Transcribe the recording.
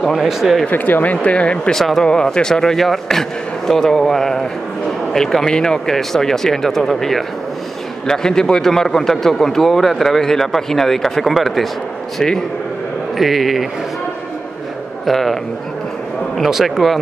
Con este efectivamente he empezado a desarrollar todo el camino que estoy haciendo todavía. La gente puede tomar contacto con tu obra a través de la página de Café con Bertes. Sí, y no sé cuándo.